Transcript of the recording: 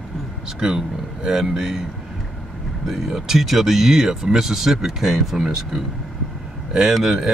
School, and the teacher of the year for Mississippi came from this school, and